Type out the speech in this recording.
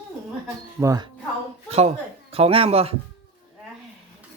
บ่ เขางามบ่